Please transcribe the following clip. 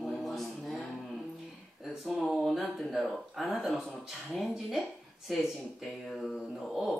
思いますね。そのなんて言うんだろう、あなたのそのチャレンジね、精神っていうのを。